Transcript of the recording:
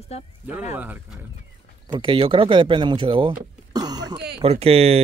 Yo no lo voy a dejar caer. Porque yo creo que depende mucho de vos. Porque.